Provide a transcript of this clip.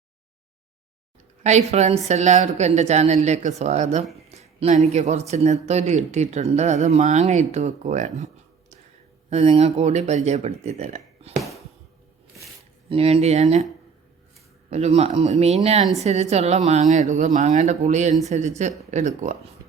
Hi friends, എല്ലാവർക്കും എന്റെ ചാനലിലേക്ക് സ്വാഗതം. ഇന്ന് എനിക്ക് കുറച്ച് നെത്തോലി കിട്ടിയിട്ടുണ്ട്. അത് മാങ്ങ ഇട്ട് വെക്കുകയാണ്. അത് നിങ്ങൾക്ക് കൂടി പരിചയപ്പെടുത്തി തരാം. അതിനുവേണ്ടി ഞാൻ ഒരു മീനിനെ അനുസരിച്ചുള്ള മാങ്ങ എടുക്കുക. മാങ്ങയുടെ പുളി അനുസരിച്ച് എടുക്കുക.